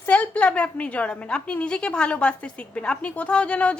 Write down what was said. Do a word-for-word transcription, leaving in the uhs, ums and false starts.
Self লাভে আপনি জড়াবেন, আপনি নিজেকে ভালোবাসতে শিখবেন। আপনি কোথাও যেন।